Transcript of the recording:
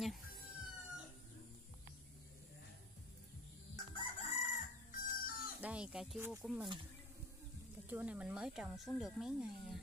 Đây cà chua của mình. Cà chua này mình mới trồng xuống được mấy ngày à.